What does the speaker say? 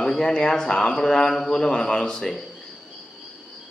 අපි කියන්නේ එයා සාම්ප්‍රදානුකූල මනුස්සයෙක්.